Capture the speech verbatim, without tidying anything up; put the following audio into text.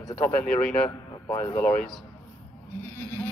The top end of the arena by the lorries.